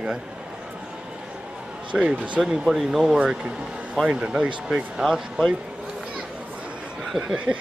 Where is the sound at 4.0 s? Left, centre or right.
Centre.